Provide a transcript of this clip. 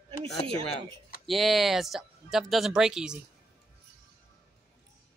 Not Let me see. ceramic. Yeah, that doesn't break easy.